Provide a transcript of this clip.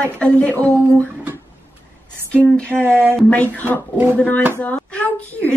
Like a little skincare makeup organizer. How cute